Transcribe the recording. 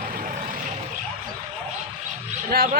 Raba.